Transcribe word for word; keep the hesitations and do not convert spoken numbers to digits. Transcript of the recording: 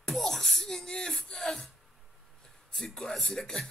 Porcini, frère. C'est quoi? C'est la...